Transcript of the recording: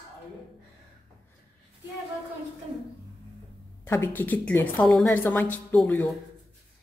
Diğer balkon kilitli mi? Tabii ki kilitli. Salon her zaman kilitli oluyor.